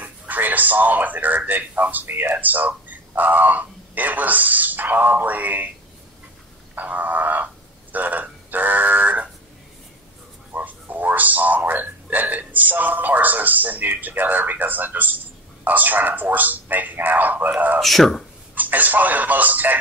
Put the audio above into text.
Create a song with it, or it didn't come to me yet. So it was probably the third or fourth song written. And some parts are sinew together because I was trying to force making it out, but sure. It's probably the most